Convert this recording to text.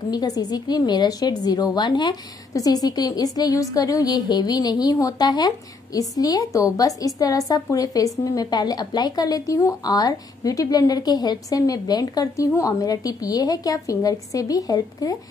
का CC cream, मेरा shade 01 है। तो सीसी क्रीम इसलिए यूज़ कर रही हूँ, ये हेवी नहीं होता है इसलिए। तो बस इस तरह सा पूरे फेस में मैं पहले अप्लाई कर लेती हूँ और ब्यूटी ब्लेंडर के हेल्प से मैं ब्लेंड करती हूँ। और मेरा टिप ये है कि आप फिंगर से भी हेल्प।